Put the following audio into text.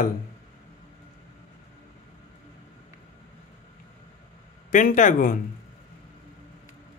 Pentagon.